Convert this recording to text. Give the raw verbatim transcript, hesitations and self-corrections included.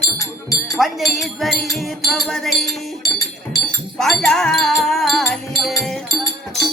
பஞ்ச ஈஸ்வரி திரௌபதை பாஞ்சாலியே.